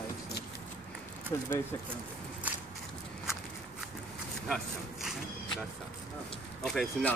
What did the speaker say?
It's basic. That's Okay, so now.